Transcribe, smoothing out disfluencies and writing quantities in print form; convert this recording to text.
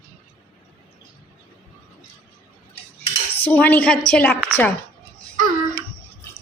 সুহানি খাচ্ছে লাকচা।